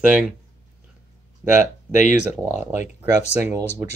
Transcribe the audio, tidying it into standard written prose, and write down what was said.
Thing that they use it a lot, like Kraft Singles, which